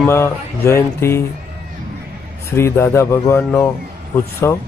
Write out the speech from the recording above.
જયંતિ શ્રી દાદા ભગવાનનો ઉત્સવ.